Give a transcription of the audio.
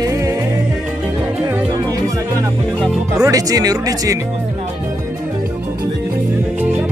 Rudi chini, rudi chini.